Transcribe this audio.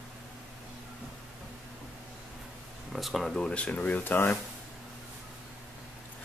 I'm just gonna do this in real time.